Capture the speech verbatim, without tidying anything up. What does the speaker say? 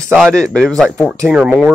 Beside it, but it was like fourteen or more.